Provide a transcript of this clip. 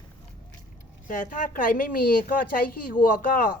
แต่ถ้าใครไม่มีก็ใช้ขี้วัวก็